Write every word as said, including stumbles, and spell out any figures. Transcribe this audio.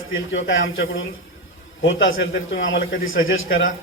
असतील किंवा काय आमच्याकडून होत असेल तर तुम्ही आम्हाला कधी सजेस्ट करा.